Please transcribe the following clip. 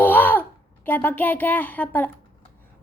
Oha! Gel bak, gel gel hep beraber.